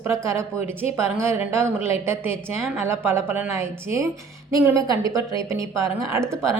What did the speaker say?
சூப்பராக கரை போயிடுச்சு. பாருங்கள், ரெண்டாவது முறை லைட்டாக தேய்ச்சேன், நல்லா பளபளன்னு ஆயிடுச்சு. நீங்களுமே கண்டிப்பாக ட்ரை பண்ணி பாருங்கள். அடுத்து பாருங்கள்.